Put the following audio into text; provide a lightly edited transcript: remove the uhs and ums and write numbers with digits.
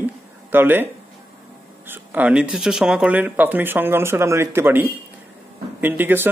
তাহলে নির্দিষ্ট সমাকলের প্রাথমিক সংজ্ঞা অনুসারে আমরা লিখতে পারি ইন্টিগ্রেশন।